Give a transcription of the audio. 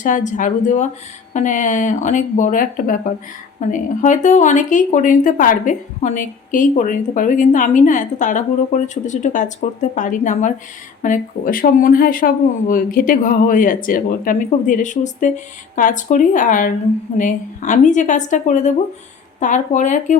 ঝাড়ু দেওয়া মানে অনেক বড় একটা ব্যাপার। মানে হয়তো অনেকেই করে নিতে পারবে, অনেকেই করে নিতে পারবে, কিন্তু আমি না এত তাড়াহুড়ো করে ছোটো ছোটো কাজ করতে পারি না। আমার মানে সব মনে হয় সব ঘেঁটে ঘ হয়ে যাচ্ছে এরকম একটা। আমি খুব ধীরে সুস্থে কাজ করি, আর মানে আমি যে কাজটা করে দেবো তারপরে আর কেউ।